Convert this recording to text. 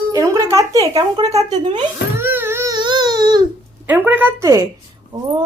এরকম করে কাঁদতে, কেমন করে কাঁদতে তুমি? এরকম করে কাঁদতে? ও।